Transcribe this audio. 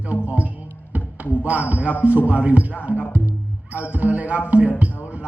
เจ้าของ หมู่บ้านนะครับสุอารีวิลล่านะครับ เอาเชิญเลยครับเสียแถว